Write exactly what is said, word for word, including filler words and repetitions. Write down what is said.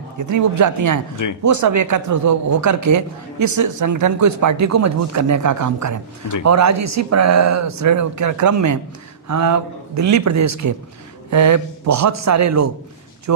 जितनी उपजातियां हैं वो सब एकत्र होकर के इस संगठन को, इस पार्टी को मजबूत करने का काम करें। और आज इसी क्रम में दिल्ली प्रदेश के बहुत सारे लोग।